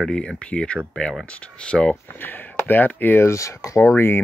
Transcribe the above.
And pH are balanced. So that is chlorine.